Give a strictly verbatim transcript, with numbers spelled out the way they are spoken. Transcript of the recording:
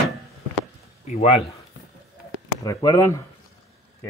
Igual, ¿recuerdan? Que